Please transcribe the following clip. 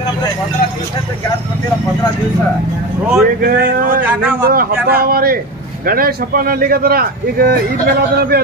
15 ದಿವಸ ಗ್ಯಾಸ್ ಬಂದಿಲ್ಲ, 15 ದಿವಸ. ಈಗ ನಿಮ್ದು ಹಬ್ಬ ಅವ ರೀ, ಗಣೇಶ್ ಹಬ್ಬ ನಡ್ಲಿಕತ್ತಾರ. ಈಗ ಈದ್ ಮಿಲಾದ್ ನಬಿ.